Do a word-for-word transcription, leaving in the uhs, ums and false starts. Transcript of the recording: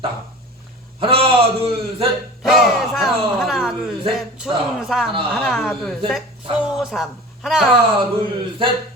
하나 둘 셋. 대삼 하나 둘 셋 충삼 하나 둘 셋 소삼 하나 둘 셋.